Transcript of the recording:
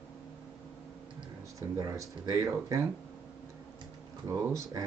Standardize the data again. Close.